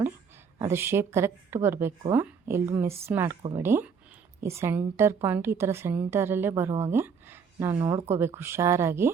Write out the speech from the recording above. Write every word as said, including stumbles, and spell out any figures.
ನೋಡಿ, ಅದು shape correct ಬರಬೇಕು, ಎಲ್ಲೂ ಮಿಸ್ ಮಾಡ್ಕೋಬೇಡಿ. ಈ ಸೆಂಟರ್ ಪಾಯಿಂಟ್ ಈ ಥರ ಸೆಂಟರಲ್ಲೇ ಬರುವಾಗೆ ನಾವು ನೋಡ್ಕೋಬೇಕು ಹುಷಾರಾಗಿ.